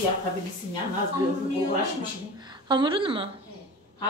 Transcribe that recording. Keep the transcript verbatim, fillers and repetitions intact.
Yapabilirsin ya, Nazlı uğraşmış. Hamurunu mu?